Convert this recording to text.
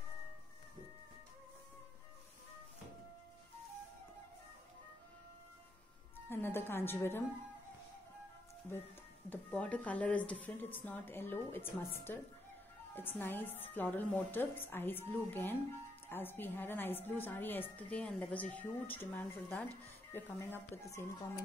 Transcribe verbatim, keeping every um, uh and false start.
Another Kanjivaram with the border color is different. It's not yellow, it's mustard. It's nice floral motifs, ice blue again. As we had an ice blue sari yesterday and there was a huge demand for that, we are coming up with the same combination.